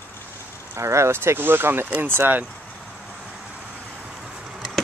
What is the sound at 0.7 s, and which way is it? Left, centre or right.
Speech, right.